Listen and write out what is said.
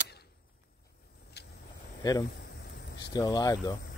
Hit him. He's still alive though.